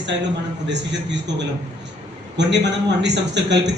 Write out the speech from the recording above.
స్థాయిలో మనం డెసిషన్ తీసుకోగలం. కొన్ని మనము అన్ని సంస్థలు కలిపి.